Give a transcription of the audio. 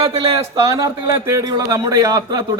സ്ഥാനാർത്ഥികളെ തേടിയുള്ള നമ്മുടെ യാത്ര.